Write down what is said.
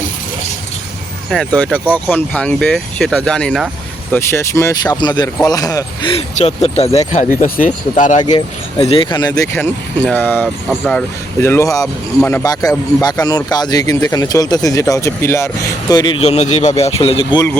হ্যাঁ, তো এটা কখন ভাঙবে সেটা জানি না। তো শেষমেশ আপনাদের কলা চত্বরটা দেখা দিতেছি। তো তার আগে যে এখানে দেখেন আপনার যে লোহা মানে বাঁকানোর কাজই কিন্তু এখানে চলতেছে, যেটা হচ্ছে পিলার তৈরির জন্য যেভাবে আসলে যে গোল।